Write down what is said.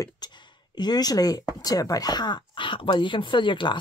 Usually to about half, well, you can fill your glass.